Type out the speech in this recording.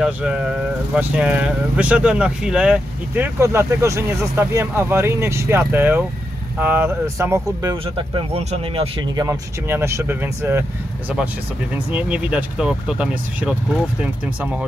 Że właśnie wyszedłem na chwilę i tylko dlatego, że nie zostawiłem awaryjnych świateł, a samochód był, że tak powiem, włączony, miał silnik. Ja mam przyciemniane szyby, więc zobaczcie sobie, więc nie widać, kto tam jest w środku, w tym samochodzie.